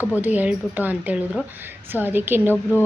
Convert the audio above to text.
ಹೇಳ್ಬಿಟ್ಟು ಅಂತೇಳಿದ್ರು. ಸೊ ಅದಕ್ಕೆ ಇನ್ನೊಬ್ಬರು.